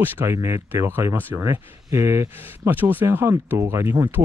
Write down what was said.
子改名ってわかりますよね。まあ、朝鮮半島が日本に統